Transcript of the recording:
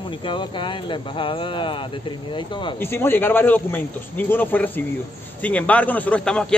Comunicado acá en la Embajada de Trinidad y Tobago. Hicimos llegar varios documentos, ninguno fue recibido. Sin embargo, nosotros estamos aquí.